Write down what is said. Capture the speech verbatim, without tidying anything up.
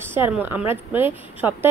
আর আমরা মানে সপ্তাহে।